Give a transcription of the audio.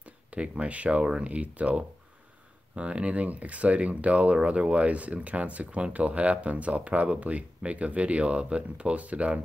Take my shower and eat, though. Anything exciting, dull, or otherwise inconsequential happens, I'll probably make a video of it and post it on